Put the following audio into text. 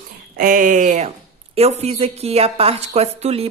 Eu fiz aqui a parte com as tulipas.